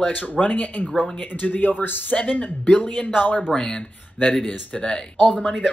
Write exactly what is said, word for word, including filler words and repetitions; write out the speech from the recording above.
Running it and growing it into the over seven billion dollar brand that it is today. All the money that